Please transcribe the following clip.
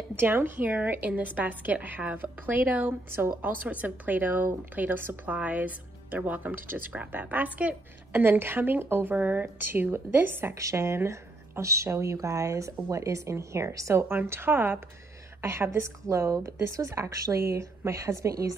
Down here in this basket, I have Playdoh. So all sorts of Playdoh supplies. They're welcome to just grab that basket. And then coming over to this section, I'll show you guys what is in here. So on top, I have this globe. This was actually, my husband used